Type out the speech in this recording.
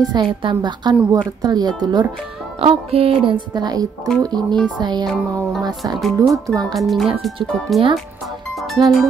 Saya tambahkan wortel ya dulur. Oke, dan setelah itu ini saya mau masak dulu, tuangkan minyak secukupnya. Lalu